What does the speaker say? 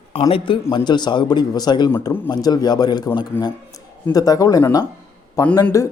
அனைத்து மஞ்சள் சாகுபடி விவசாயிகள் மற்றும் மஞ்சள் வியாபாரிகளுக்கு வணக்கங்க. இந்த தகவல் என்னென்னா, 12.